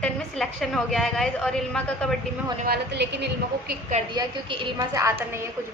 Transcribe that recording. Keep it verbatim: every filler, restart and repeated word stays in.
में सिलेक्शन हो गया है गाइस। और इल्मा का कबड्डी में होने वाला था, लेकिन इल्मा को किक कर दिया क्योंकि इल्मा से आता नहीं है कुछ।